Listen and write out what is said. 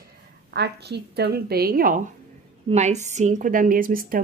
Aqui também, ó, mais 5 da mesma estampa.